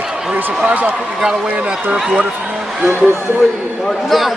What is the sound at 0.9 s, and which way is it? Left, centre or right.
Speech, centre.